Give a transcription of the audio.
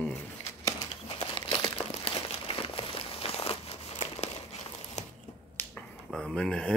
ما منهن.